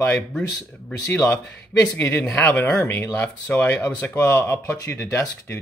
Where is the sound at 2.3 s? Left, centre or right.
Centre.